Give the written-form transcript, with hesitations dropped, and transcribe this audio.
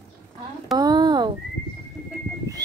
Wow.